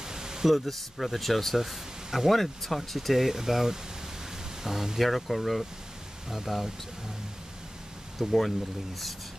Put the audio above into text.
Hello, this is Brother Joseph. I wanted to talk to you today about the article I wrote about the war in the Middle East.